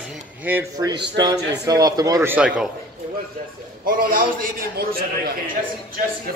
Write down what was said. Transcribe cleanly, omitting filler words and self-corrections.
Hand-free stunt and fell off the motorcycle. It was Jesse. Oh no, that was the Indian motorcycle guy. Jesse.